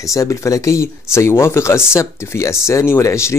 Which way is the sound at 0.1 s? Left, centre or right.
Left.